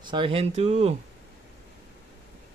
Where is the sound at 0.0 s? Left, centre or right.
Right.